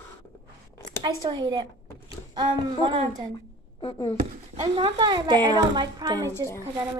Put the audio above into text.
I still hate it. 1 out of 10. Mm-mm. And not that I don't like Prime, it's just because I don't.